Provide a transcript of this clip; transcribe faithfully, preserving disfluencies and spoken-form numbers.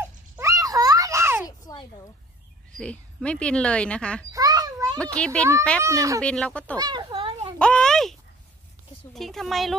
See it fly though. สิไม่บินเลยนะคะ เมื่อกี้บินแป๊บหนึ่งบินแล้วก็ตก โอ๊ย ทิ้งทำไมลูก?